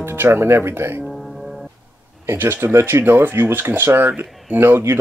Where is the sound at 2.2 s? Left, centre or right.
Right.